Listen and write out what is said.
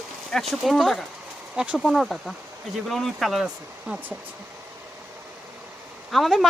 115 টাকা। 115 টাকা। এই যেগুলো অনেক কালার আছে। আচ্ছা আচ্ছা, আমাদের।